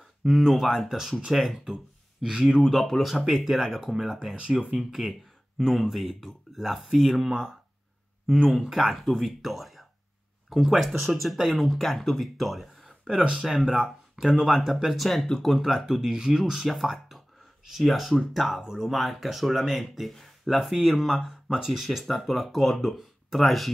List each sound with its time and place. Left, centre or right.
0.2 s speech: centre
2.6 s speech: centre
4.4 s speech: right
4.7 s speech: centre
7.2 s speech: centre
8.5 s speech: centre
12.8 s a sound: centre
13.2 s speech: right
13.5 s speech: centre
15.0 s speech: centre
16.6 s speech: centre